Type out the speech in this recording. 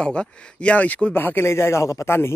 होगा या इसको भी बहा के ले जाएगा होगा, पता नहीं।